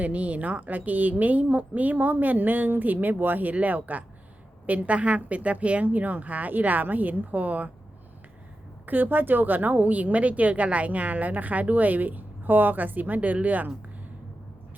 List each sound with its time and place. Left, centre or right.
0.0 s a woman's voice: right
8.9 s a woman's voice: right